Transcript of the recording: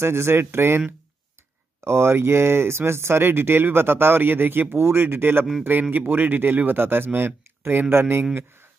जैसे ट्रेन, और ये इसमें सारी डिटेल भी बताता है। और ये देखिए पूरी डिटेल अपनी ट्रेन की पूरी डिटेल भी बताता है इसमें, ट्रेन रनिंग।